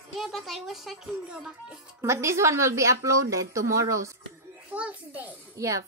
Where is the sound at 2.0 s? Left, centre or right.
Right.